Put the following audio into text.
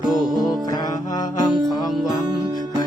รกร้างความหวังให